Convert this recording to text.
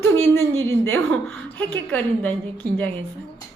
보통 있는 일인데요. 헥헥거린다 이제 긴장해서.